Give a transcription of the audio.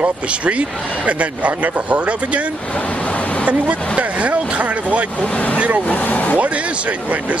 Off the street and then I'm never heard of again? I mean, what the hell kind of like, you know, what is England?